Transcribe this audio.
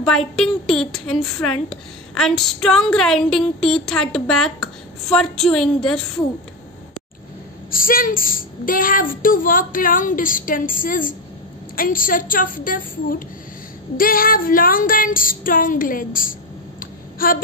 Biting teeth in front and strong grinding teeth at back for chewing their food. Since they have to walk long distances in search of their food, they have long and strong legs.